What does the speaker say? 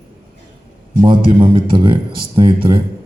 ಮಾಧ್ಯಮ ಮಿತ್ರರೇ, ಸ್ನೇಹಿತರೆ.